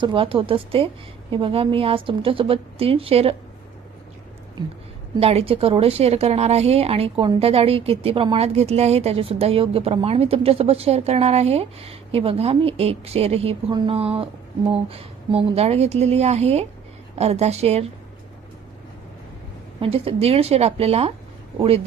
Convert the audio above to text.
सुरुवात होत असते. हे बघा, मी आज तुमच्यासोबत 3 शेर डाळीचे करोडे शेअर करणार आहे आणि कोणत्या डाळी किती प्रमाणात घेतल्या आहे त्याचेसुद्धा योग्य प्रमाण मी तुमच्यासोबत शेअर करणार आहे. हे बघा, मी 1 शेर ही पूर्ण मूग डाळ घेतलेली आहे. अर्धा शेर म्हणजे 1.5 शेर आपल्याला उडीद.